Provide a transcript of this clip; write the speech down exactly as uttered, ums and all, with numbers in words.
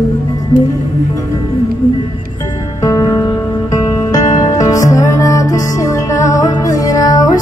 Staring at the ceiling now, a million hours.